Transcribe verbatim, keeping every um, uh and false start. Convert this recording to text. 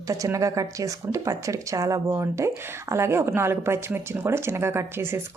చిన్నగా కట్ చేసుకుంటే పచ్చడికి చాలా బాగుంటాయి. అలాగే ఒక నాలుగు పచ్చిమిర్చిని కూడా చిన్నగా కట్ చేసేసుకు.